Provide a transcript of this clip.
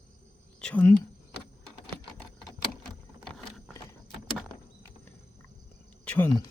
1000, 1000.